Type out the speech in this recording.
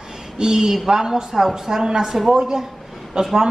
Y vamos a usar una cebolla. Los vamos